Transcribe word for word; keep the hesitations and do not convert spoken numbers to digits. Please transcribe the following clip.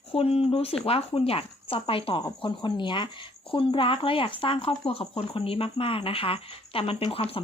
คุณรู้สึกว่าคุณอยากจะไปต่อกับคนคนนี้ คุณรักและอยากสร้างครอบครัวกับคนคนนี้มากๆนะคะ แต่มันเป็นความสัม